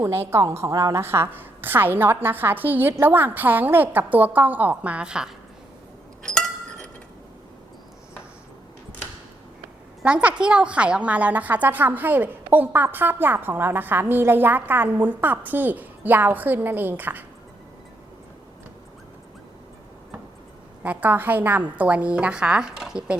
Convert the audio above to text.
ในกล่องของเรานะคะ ไขน็อตนะคะ ที่ยึดระหว่างแผงเหล็กกับตัวกล้องออกมาค่ะ หลังจากที่เราไขออกมาแล้วนะคะ จะทำให้ปุ่มปรับภาพหยาบของเรานะคะ มีระยะการหมุนปรับที่ยาวขึ้นนั่นเองค่ะ และก็ให้นำตัวนี้นะคะ ที่เป็น